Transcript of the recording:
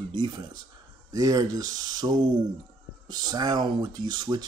Defense. They are just so sound with these switches.